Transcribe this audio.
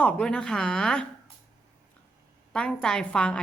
อบด้วยนะคะ ตั้งใจฟัง